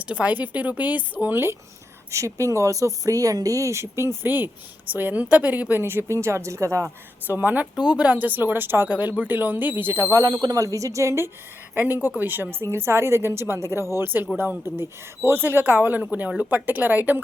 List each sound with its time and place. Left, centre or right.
0.0 s speech: centre
2.0 s speech: right
5.8 s speech: right
6.8 s speech: right
8.9 s speech: right
10.2 s speech: right
10.6 s speech: right
11.7 s speech: right